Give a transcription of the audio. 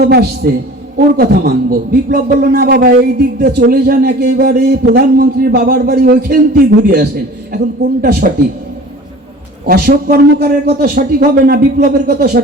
আসছে, ওর কথা মানবো। বিপ্লব বলল, না বাবা, এই দিক দিয়ে চলে যান, একেবারে প্রধানমন্ত্রীর বাবার বাড়ি ওইখান থেকে ঘুরে আসেন। এখন কোনটা সঠিক? অশোক কর্মকারের কথা সঠিক হবে না বিপ্লবের কথা সঠিক?